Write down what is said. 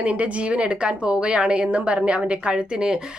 നിന്റെ ജീവൻ എടുക്കാൻ പോവുകയാണ് എന്നും പറഞ്ഞ് അവന്റെ കഴുത്തിന്